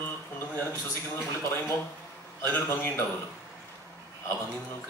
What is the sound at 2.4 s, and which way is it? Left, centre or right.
Mantra, left.